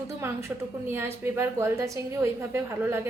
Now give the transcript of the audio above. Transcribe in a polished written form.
শুধু মাংসটুকু নিয়ে আসবে। এবার গলদা চিংড়ি ওইভাবে ভালো লাগে।